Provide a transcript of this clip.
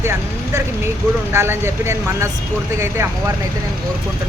అందరికీ మీకు కూడా ఉండాలని చెప్పి నేను మనస్ఫూర్తిగా అయితే అమ్మవారిని అయితే నేను కోరుకుంటున్నాను.